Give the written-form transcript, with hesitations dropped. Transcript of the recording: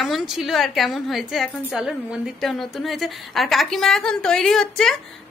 কেমন ছিল আর কেমন হয়েছে এখন চলো, মন্দিরটাও নতুন হয়েছে। আর কাকিমা এখন তৈরি হচ্ছে।